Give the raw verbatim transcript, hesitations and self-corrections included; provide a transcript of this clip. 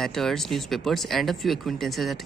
Letters, newspapers and a few acquaintances at.